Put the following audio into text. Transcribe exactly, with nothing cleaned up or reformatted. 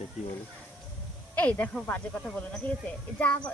কি বলো? এই দেখো, বাজে কথা বলো না, ঠিক আছে? যা।